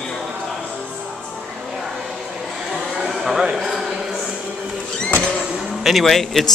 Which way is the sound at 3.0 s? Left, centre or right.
Centre.